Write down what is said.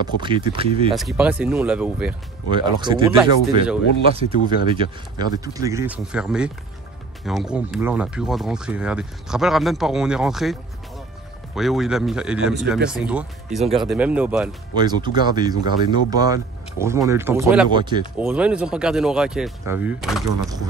Propriété privée. À ce qui paraît, c'est nous, on l'avait ouvert. Ouais, alors que c'était déjà ouvert. Wallah, c'était ouvert, les gars. Regardez, toutes les grilles sont fermées. Et en gros, là, on n'a plus le droit de rentrer. Regardez. Tu te rappelles, Ramdan, par où on est rentré? Vous voyez où il a mis son doigt? Ils ont gardé même nos balles. Ouais, ils ont tout gardé. Ils ont gardé nos balles. Heureusement, on a eu le temps de prendre nos raquettes. Heureusement, ils nous ont pas gardé nos raquettes. T'as vu? Regarde, on a trouvé.